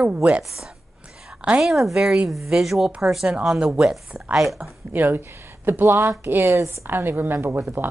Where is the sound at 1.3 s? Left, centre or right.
Centre.